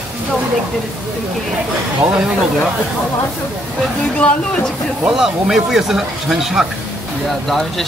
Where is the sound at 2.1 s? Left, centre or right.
Centre.